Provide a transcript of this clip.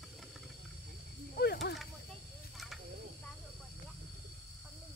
Ui.